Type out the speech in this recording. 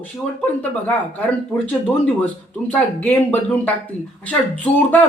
शेवटपर्यंत बघा, कारण पुढचे 2 दिवस तुमचा गेम बदलून टाकतील अशा जोरदार.